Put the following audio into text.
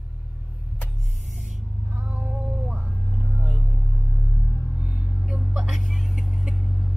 Ow. Ay. Yung paa.